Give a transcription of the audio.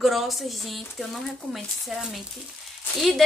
Grossa, gente, eu não recomendo, sinceramente. E